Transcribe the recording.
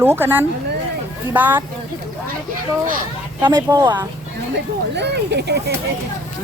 ลูกกันนั้น กี่บาท ถ้าไม่พออ่ะ ไม่พอเลย